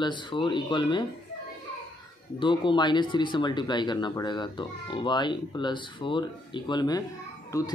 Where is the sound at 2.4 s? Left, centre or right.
Centre.